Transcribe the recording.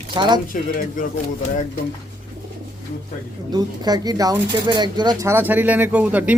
সারা শেপের এক জোড়া কবুতর, একদম দুধ খাকি। দুধ খাকি ডাউন শেপের এক জোড়া ছাড়া ছাড়ি লাইনের কবুতর। ডিম।